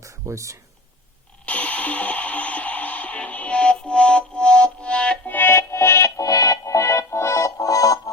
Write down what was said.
Ось.